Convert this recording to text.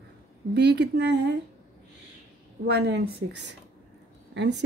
B कितना है? 1 and 6 and.